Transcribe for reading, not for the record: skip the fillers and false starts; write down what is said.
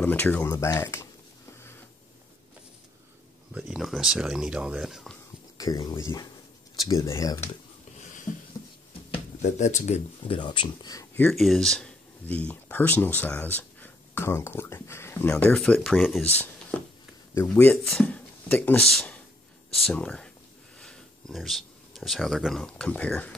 Of material in the back, but you don't necessarily need all that carrying with you. It's good they have, but that's a good option. Here is the personal size Concord. Now their footprint is, their width, thickness, similar. And there's how they're going to compare.